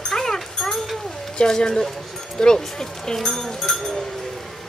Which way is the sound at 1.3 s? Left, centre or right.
Left.